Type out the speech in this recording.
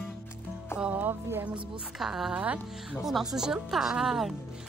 Ó, viemos buscar o nosso jantar.